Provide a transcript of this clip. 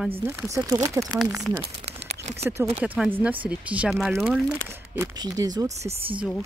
ou 7,99 €. Je crois que 7,99 € c'est les pyjamas LOL. Et puis les autres c'est 6,99 €.